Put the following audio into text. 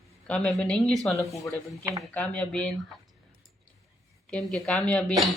કામ્યાબેન ઇંગ્લિશમાં લખવું પડે બધું, કેમ કે કામ્યાબેન.